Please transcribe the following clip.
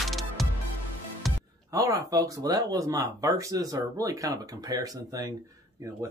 All right, folks, well, that was my versus, or really kind of a comparison thing, you know, with